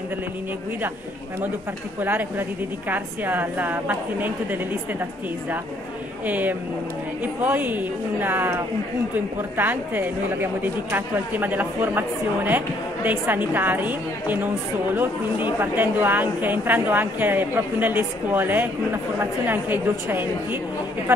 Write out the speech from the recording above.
Le linee guida, ma in modo particolare quella di dedicarsi all'abbattimento delle liste d'attesa. E poi un punto importante, noi l'abbiamo dedicato al tema della formazione dei sanitari e non solo, quindi entrando anche proprio nelle scuole con una formazione anche ai docenti e